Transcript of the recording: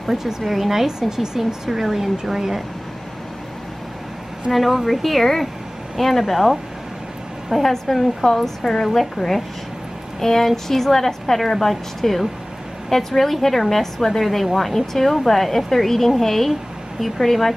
Which is very nice, and she seems to really enjoy it. And then over here, Annabelle, my husband calls her Licorice, and she's let us pet her a bunch too. It's really hit or miss whether they want you to, but if they're eating hay, you pretty much